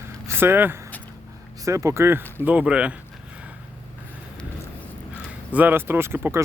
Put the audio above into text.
Все поки добре. Зараз трошки покажу.